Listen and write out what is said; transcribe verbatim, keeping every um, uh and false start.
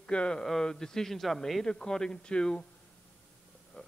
Uh, uh, decisions are made according to